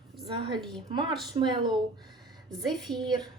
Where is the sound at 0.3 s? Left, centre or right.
Right.